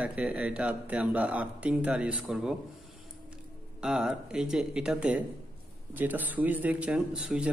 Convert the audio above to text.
এটাতে আমরা আর্থিং তার ইউজ করব। আর এই যে এটাতে যেটা সুইচ দেখছেন, সুইচের।